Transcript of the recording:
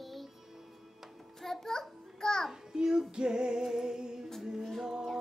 Purple gum. You gave it all.